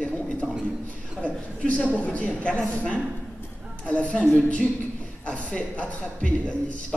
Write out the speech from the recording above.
Et tant mieux. Enfin, tout ça pour vous dire qu'à la fin, le duc a fait attraper, il